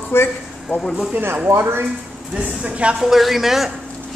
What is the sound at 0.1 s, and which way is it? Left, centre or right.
Speech, left.